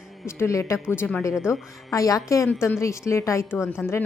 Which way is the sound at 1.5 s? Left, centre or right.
Left.